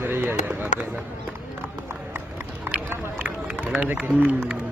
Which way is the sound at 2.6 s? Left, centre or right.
Right.